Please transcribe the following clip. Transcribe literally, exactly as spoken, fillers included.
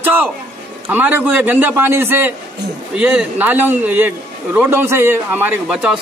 बचाओ हमारे को ये गंदे पानी से, ये नालों, ये रोडों से ये हमारे को बचाओ।